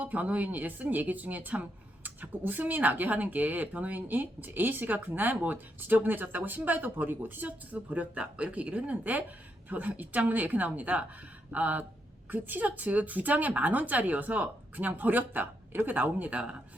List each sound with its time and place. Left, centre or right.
0.0 s speech: right